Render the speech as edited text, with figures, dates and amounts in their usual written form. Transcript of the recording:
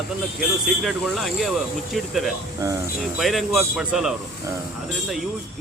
ಅದನ್ನು ಕೆಲವು ಸೀಕ್ರೆಟ್ಗಳನ್ನ ಹಂಗೆ ಮುಚ್ಚಿಡ್ತಾರೆ, ಬಹಿರಂಗವಾಗಿ ಪಡಿಸಲ್ಲ ಅವರು. ಅದರಿಂದ ಇವು.